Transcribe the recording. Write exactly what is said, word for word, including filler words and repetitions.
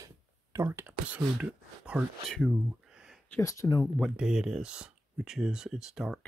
Dark episode part two, just to note what day it is, which is it's dark.